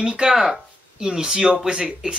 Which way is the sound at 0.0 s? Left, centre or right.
Right.